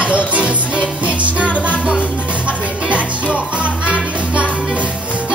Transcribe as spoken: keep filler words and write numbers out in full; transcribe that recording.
I go to sleep each night about one. I dream that you're all I fun.